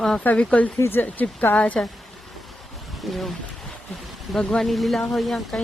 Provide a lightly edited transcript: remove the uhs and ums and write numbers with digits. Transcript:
ફેવિકોલથી જ ચિપકાયા છે. જો, ભગવાનની લીલા હોય અહીંયા કંઈ.